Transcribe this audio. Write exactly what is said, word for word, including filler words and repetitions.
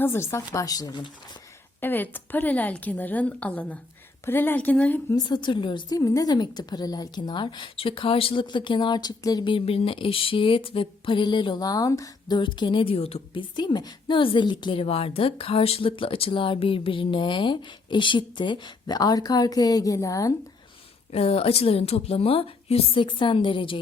Hazırsak başlayalım. Evet, paralel kenarın alanı. Paralel kenarı hepimiz hatırlıyoruz değil mi? Ne demekti paralel kenar? Şöyle karşılıklı kenar çiftleri birbirine eşit ve paralel olan dörtgene diyorduk biz, değil mi? Ne özellikleri vardı? Karşılıklı açılar birbirine eşitti ve arka arkaya gelen açıların toplamı yüz seksen derece.